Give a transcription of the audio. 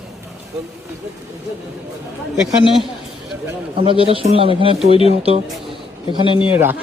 এখানে আমরা যেটা শুনলাম, এখানে তৈরি হতো, এখানে নিয়ে রাখা।